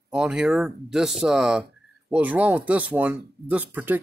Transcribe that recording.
On here. This, what was wrong with this one, this particular